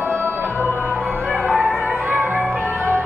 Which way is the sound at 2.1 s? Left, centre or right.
Right.